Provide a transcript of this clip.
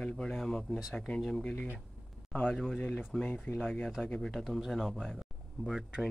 निकल पड़े हम अपने सेकंड जिम के लिए। आज मुझे लिफ्ट में ही फील आ गया था कि बेटा तुमसे ना हो पाएगा, बट।